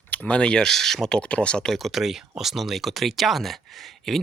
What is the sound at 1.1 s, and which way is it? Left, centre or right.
Speech, left.